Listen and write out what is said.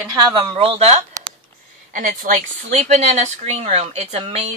Have them rolled up, and it's like sleeping in a screen room. It's amazing.